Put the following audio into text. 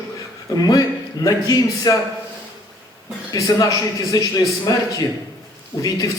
Ми надіємося після нашої фізичної смерті увійти в